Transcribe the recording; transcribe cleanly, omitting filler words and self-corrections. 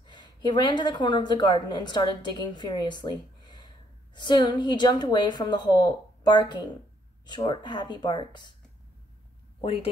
He ran to the corner of the garden and started digging furiously. Soon he jumped away from the hole, barking short, happy barks. What he